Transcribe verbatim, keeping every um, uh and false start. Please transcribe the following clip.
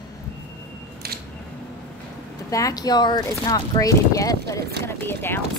The backyard is not graded yet, but it's gonna be a down.